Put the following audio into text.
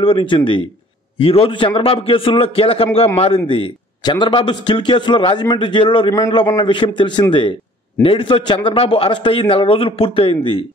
వెలువరించింది. ఈ రోజు చంద్రబాబు కేసుల్లో కీలకంగా మారింది. చంద్రబాబు స్కిల్ కేసులో రాజమండ్రి జైలులో రిమాండ్లో ఉన్న విషయం తెలిసిందే. నేటితో చంద్రబాబు అరెస్ట్ అయ్యి నెల రోజులు పూర్తయింది.